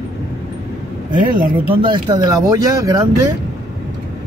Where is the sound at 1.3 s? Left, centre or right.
Right.